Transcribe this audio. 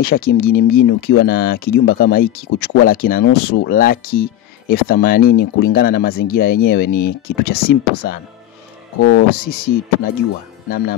Maisha kimjini mjini, ukiwa na kijumba kama hiki kuchukua 150,000, 180,000 kulingana na mazingira yenyewe ni kitu cha simple sana. Kwa sisi tunajua namna.